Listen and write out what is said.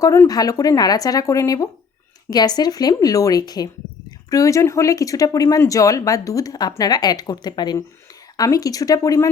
ভালো করে নাড়াচাড়া করে নেব গ্যাসের ফ্লেম লো রেখে। প্রয়োজন হলে কিছুটা পরিমাণ জল বা দুধ আপনারা অ্যাড করতে পারেন। আমি কিছুটা পরিমাণ।